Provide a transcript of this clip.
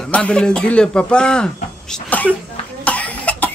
Mándale, dile, papá.